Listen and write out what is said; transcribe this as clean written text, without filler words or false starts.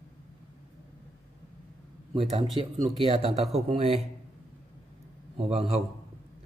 18 triệu Nokia 8800E màu vàng hồng.